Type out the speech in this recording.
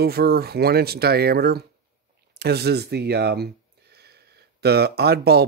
Over 1 inch in diameter. This is the Oddball